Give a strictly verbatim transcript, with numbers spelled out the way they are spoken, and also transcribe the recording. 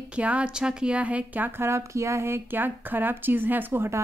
क्या अच्छा किया है, क्या ख़राब किया है, क्या ख़राब चीज़ है उसको हटा।